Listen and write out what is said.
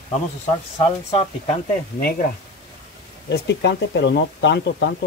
Vamos a usar salsa picante negra. Es picante, pero no tanto, tanto.